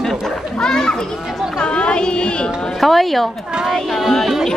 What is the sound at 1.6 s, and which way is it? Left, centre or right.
Speech, left.